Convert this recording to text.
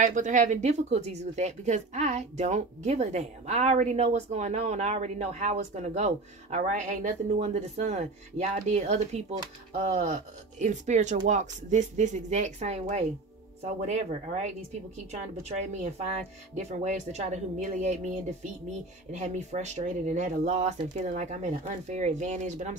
Right, but they're having difficulties with that because I don't give a damn. I already know what's going on. I already know how it's going to go. All right, ain't nothing new under the sun. Y'all did other people in spiritual walks this exact same way. So whatever, all right? These people keep trying to betray me and find different ways to try to humiliate me and defeat me and have me frustrated and at a loss and feeling like I'm at an unfair advantage. But I'm